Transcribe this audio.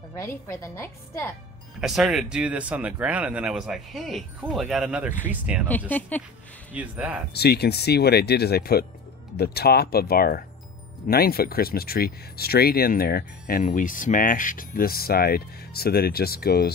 Ready for the next step. I started to do this on the ground and then I was like, hey, cool, I got another tree stand. I'll just use that. So you can see what I did is I put the top of our 9-foot Christmas tree straight in there, and we smashed this side so that it just goes.